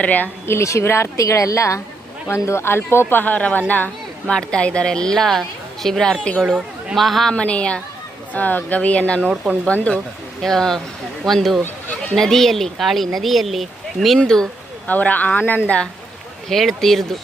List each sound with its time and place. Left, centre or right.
0.0 s speech: left
0.4 s a woman's voice: left
4.3 s speech: centre
6.4 s speech: centre
6.9 s speech: centre
7.3 s speech: centre
10.4 s speech: centre
11.6 s chatter: left
12.1 s speech: centre
14.8 s speech: left
15.6 s speech: centre